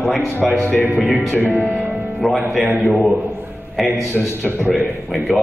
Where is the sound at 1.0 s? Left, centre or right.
Centre.